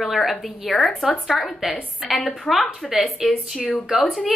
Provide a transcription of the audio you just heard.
Thriller of the year. So let's start with this. And the prompt for this is to go to the